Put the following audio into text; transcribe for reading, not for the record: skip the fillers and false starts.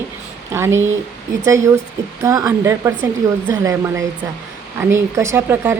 आणि हिचा यूज इतका 100% यूज झाला आहे मला हिचा. आणि कशा प्रकारे.